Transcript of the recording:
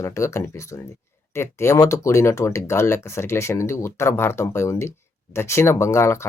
కనిపిస్తుంది. అంటే తేమతో కూడినటువంటి గాలుల యొక్క సర్క్యులేషన్ అనేది ఉత్తర భారతంపై ఉంది. దక్షిణ బంగాళాఖాతం.